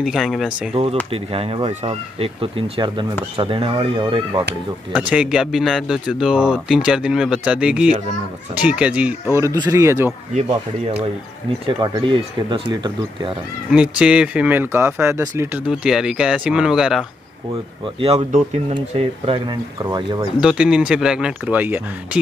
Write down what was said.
दिखाएंगे वैसे? दो जोटी दिखाएंगे भाई साहब, एक तो 3-4 दिन में बच्चा देने वाली है और एक बाकड़ी जोटी है। अच्छा, एक गैप बिना है, 2 3-4 दिन में बच्चा देगी। 3-4 दिन में बच्चा। ठीक है जी। और दूसरी है जो? ये बाकड़ी है भाई, नीचे काटड़ी है, इसके 10 लीटर दूध तैयार है। नीचे फीमेल काफ है, 10 लीटर दूध तैयारी का है। सीमन वगैरह? कोई ये अभी 2-3 दिन से प्रेग्नेंट करवाई है भाई। 2-3 दिन से प्रेग्नेंट करवाई है। ठीक।